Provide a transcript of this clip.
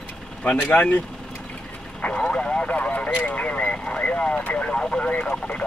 Pande gani? Kivuka sasa pande nyingine. Ya alivuka sasa.